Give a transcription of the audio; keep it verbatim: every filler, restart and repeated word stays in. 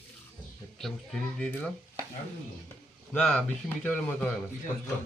এক চামচ চিনি দিয়ে দিলাম। না, বেশি মিঠা হলে মজা লাগে না, কষ্ট।